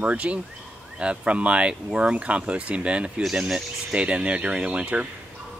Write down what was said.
Emerging from my worm composting bin, a few of them that stayed in there during the winter.